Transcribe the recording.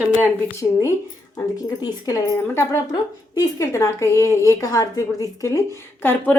అనిపించింది, అందుకే ఇంకా తీసుకెళ్ళలేదు అనమాట. అప్పుడప్పుడు తీసుకెళ్తాను నాకు ఏకహారతి కూడా తీసుకెళ్ళి కర్పూరం.